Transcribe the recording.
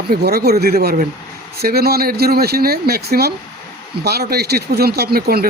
আপনি ঘরে করে দিতে পারবেন। 7180 মেশিনে ম্যাক্সিমাম 12টা স্টিচ পর্যন্ত আপনি কন্ডেন্স।